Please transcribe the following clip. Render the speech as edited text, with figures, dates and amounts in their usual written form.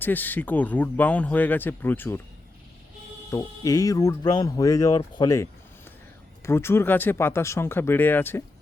শিকড় root bound হয়ে গেছে প্রচুর। তো এই রুট ব্রাউন হয়ে যাওয়ার ফলে প্রচুর গাছে পাতার সংখ্যা বেড়ে আছে।